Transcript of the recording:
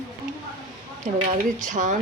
हे बघा, अगदी छान.